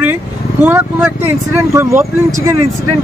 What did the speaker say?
কোনো না কোনো একটা ইনসিডেন্ট হয়, মব লিঞ্চিংয়ের ইনসিডেন্ট।